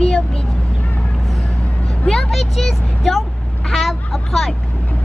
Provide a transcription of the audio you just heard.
Real beach. Real beaches don't have a park.